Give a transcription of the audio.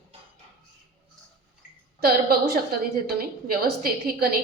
तर बघू शकता इथे तुम्ही व्यवस्थित ही कणिक.